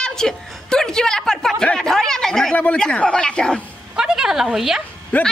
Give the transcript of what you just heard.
आबै छी टुनकी वाला पर पट्टी वाला धरिया नहीं दे बोलै छी वाला के हम कथि के हल्ला होइया?